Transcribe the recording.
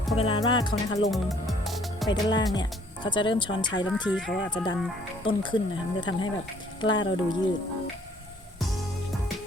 พอเวลารากเขานะคะลง ไปด้านล่างเนี่ยเขาจะเริ่มชอนชัยแล้วบางทีเขาอาจจะดันต้นขึ้นนะคะมันจะทำให้แบบรากเราดูยืด